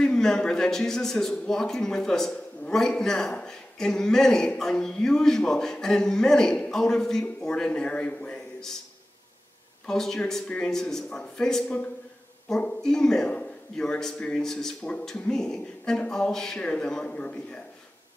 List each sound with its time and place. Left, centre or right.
0.0 s a man's voice: centre
9.8 s a man's voice: centre